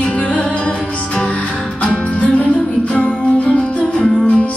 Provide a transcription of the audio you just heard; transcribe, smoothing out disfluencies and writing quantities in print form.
Up the river we go, up the river we